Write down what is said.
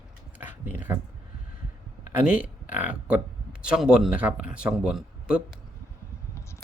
อ่ะนี่นะครับ อันนี้กดช่องบนนะครับช่องบนปุ๊บ